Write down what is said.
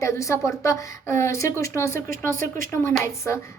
त्या दिवसापुरतं श्रीकृष्ण श्रीकृष्ण श्रीकृष्ण म्हणायचं.